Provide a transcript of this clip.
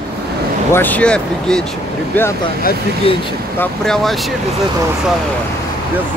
Вообще офигенчик, ребята, офигенчик. Там прям вообще без этого самого, без